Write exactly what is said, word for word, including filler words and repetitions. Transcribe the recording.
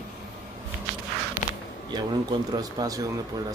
Y aún no encuentro espacio donde poder.